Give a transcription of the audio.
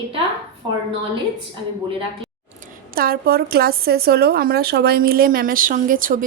এটা for knowledge আমি বলে রাখলাম। তারপর ক্লাস শেষ হলো, আমরা সবাই মিলে ম্যামের সঙ্গে ছবি।